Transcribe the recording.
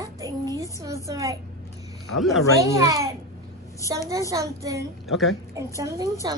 Nothing you're supposed to write. I'm not writing. They had something, something. Okay. And something, something.